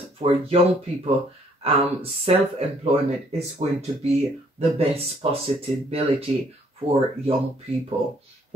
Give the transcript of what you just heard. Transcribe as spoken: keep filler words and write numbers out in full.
For young people, um, self-employment is going to be the best possibility for young people.